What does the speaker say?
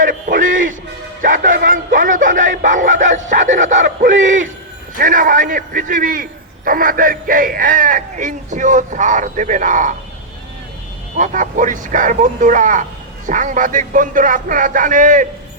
Police, জাতীয় এবং গণতন্ত্র এই বাংলাদেশ স্বাধীনতার পুলিশ, সেনাবাহিনী, বিজিবি তোমাদেরকে এক ইঞ্চিও ছাড় দেবে না। কথা পরিষ্কার বন্ধুরা, সাংবাদিক বন্ধুরা, আপনারা জানেন।